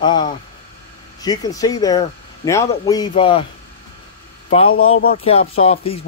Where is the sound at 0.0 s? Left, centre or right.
Centre.